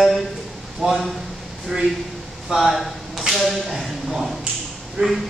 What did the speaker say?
7, 1, 3, 5, 7, and 1, 3.